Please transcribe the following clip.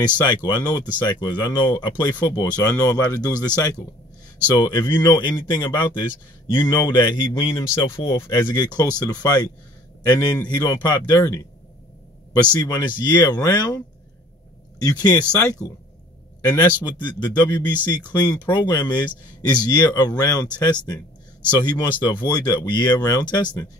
They cycle. I know what the cycle is. I know I play football, so I know a lot of dudes that cycle. So if you know anything about this, you know that he weaned himself off as he get close to the fight, and then he don't pop dirty. But see, when it's year round, you can't cycle. And that's what the WBC clean program is year-round testing. So he wants to avoid that year-round testing.